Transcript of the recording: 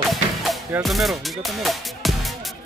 He has the middle. You got the middle.